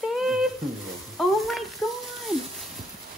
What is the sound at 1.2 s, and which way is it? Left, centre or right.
Stir, centre.